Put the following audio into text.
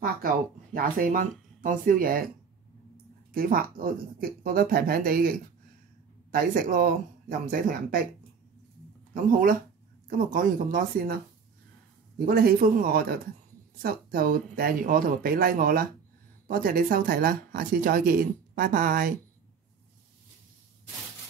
8嚿24蚊，當宵夜幾發，我覺得平平地抵食咯，又唔使同人逼。咁好啦，今日講完咁多先啦。如果你喜歡我就訂閱我同埋俾 like 我啦。多謝你收睇啦，下次再見，拜拜。